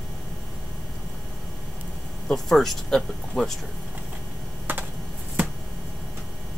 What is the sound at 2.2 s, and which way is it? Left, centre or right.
Speech, centre.